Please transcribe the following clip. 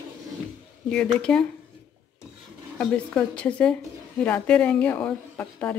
ये देखें, अब इसको अच्छे से हिलाते रहेंगे और पकता रहेगा।